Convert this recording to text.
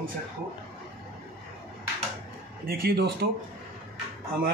Set coat. देखिए दोस्तों, हमारा।